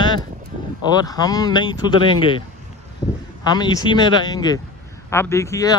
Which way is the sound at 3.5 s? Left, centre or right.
Centre.